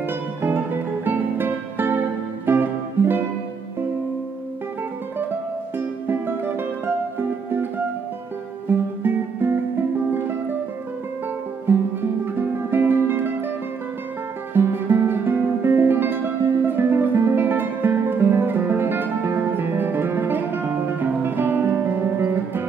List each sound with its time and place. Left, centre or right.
0.4 s music: right
5.8 s music: right
8.6 s music: right
11.6 s music: right
14.5 s music: right